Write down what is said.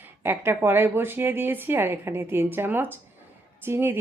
একটা কড়াই বসিয়ে দিয়েছি আর এখানে 3 চামচ চিনি।